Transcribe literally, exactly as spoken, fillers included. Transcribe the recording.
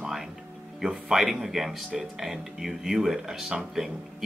Mind, you're fighting against it and you view it as something.